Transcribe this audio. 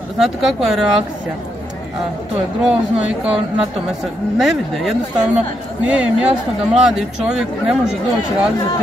Znate kakva je reakcija? A to je grozno i kao na tome se ne vide. Jednostavno nije im jasno da mladi čovjek ne može doći raditi za